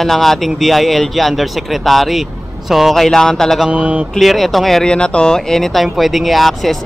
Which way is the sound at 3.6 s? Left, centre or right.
Right.